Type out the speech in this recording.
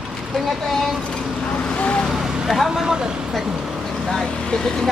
เป็นไงตัวเอง แต่ถ้าไม่หมดใส่ถุงได้เก็บไปกินได้